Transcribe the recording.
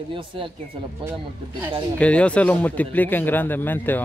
Dios sea el quien se lo pueda multiplicar. Que Dios se lo multiplique grandemente.